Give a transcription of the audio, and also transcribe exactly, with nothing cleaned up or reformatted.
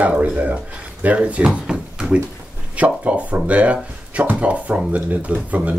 Gallery there. There it is, with chopped off from there, chopped off from the, the from the.